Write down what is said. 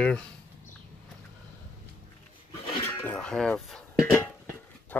Here. Now I have top.